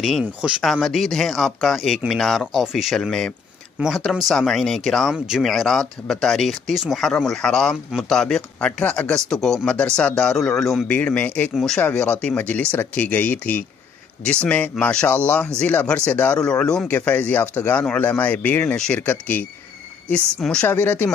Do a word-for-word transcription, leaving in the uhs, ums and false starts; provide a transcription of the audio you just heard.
खुश आमदीद हैं आपका एक मीनार ऑफिशियल में। मोहतरम सामईन किराम, जुमेरात बतारीख़ तीस मुहर्रम उल हराम मुताबिक अठारह अगस्त को मदरसा दारुल उलूम बीड़ में एक मुशावरती मजलिस रखी गई थी, जिसमें माशाअल्लाह ज़िला भर से दारुल उलूम के फैज़ याफ्तगान उलमाए बीड़ ने शिरकत की। इस मुशावरती।